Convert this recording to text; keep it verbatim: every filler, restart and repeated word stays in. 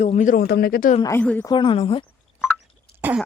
જો મિત્રો, હું તમને કહેતો હતો ને, અહીં સુધી ખોણાનો હોય.